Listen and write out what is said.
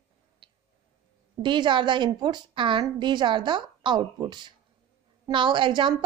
These are the inputs and these are the outputs. Now example.